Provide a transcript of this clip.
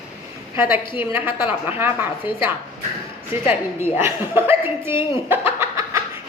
ทาแต่ครีมนะคะ ตลับละ5 บาทซื้อจากอินเดีย จริงๆ